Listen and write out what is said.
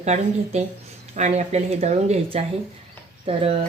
काढून घेते आणि आपल्याला हे दळून घ्यायचं आहे. तर.